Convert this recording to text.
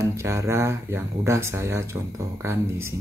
Cara yang udah saya contohkan di sini.